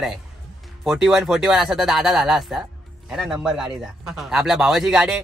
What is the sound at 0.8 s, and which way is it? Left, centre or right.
Speech, centre.